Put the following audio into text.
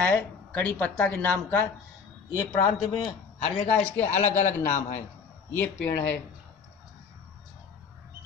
है कड़ी पत्ता के नाम का। ये प्रांत में हर जगह इसके अलग अलग नाम हैं। ये पेड़ है।